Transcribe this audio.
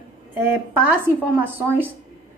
Passe informações.